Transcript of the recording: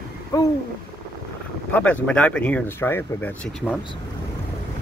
Ooh, pub hasn't been open here in Australia for about 6 months.